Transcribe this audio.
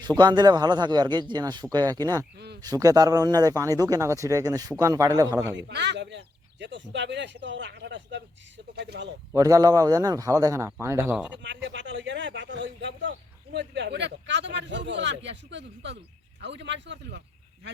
শুকান দিলে ভালো থাকবে আর কি, যে না শুকায় কি না শুকে তারপরে অন্য যায় পানি দুকে না ছিটে, কিন্তু শুকান পাড়লে ভালো থাকবে। যত শুকাবি না সে তো ওরা আঠাটা শুকাবি, সে তো খাইতে ভালো। ওইটার লোক জানেন ভালো দেখে না পানি ঢালা। যদি মাটিতে বাতাল হয়ে যায় না, বাতাল হয়ে উঠাবো তো কোনো দিবে হবে না তো। ওটা কাদো মাটি সব উঠে আর কি, আর শুকাই দু শুকা দু, আর ওইটা মাটি শুকার তুলবা।